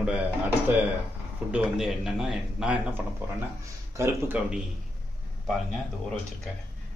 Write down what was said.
என்னோட அடுத்த ஃபுட்டு வந்து என்னென்னா, நான் என்ன பண்ண போகிறேன்னா, கருப்பு கவுனி பாருங்கள், அது ஊற வச்சுருக்கேன்.